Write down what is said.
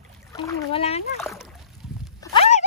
Ay, wala na. Ay!